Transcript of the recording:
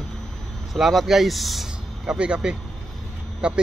Salamat, guys. Kape, kape. Kape.